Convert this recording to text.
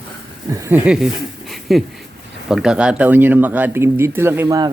Pagkakataon nyo na makatikim dito lang kay mga.